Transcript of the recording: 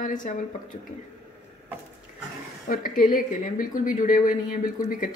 सारे चावल पक चुके हैं और अकेले अकेले हैं, बिल्कुल भी जुड़े हुए नहीं हैं, बिल्कुल भी कच्चे।